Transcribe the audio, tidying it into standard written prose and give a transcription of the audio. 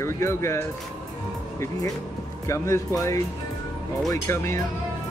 Here we go, guys. If you come this way, always come in.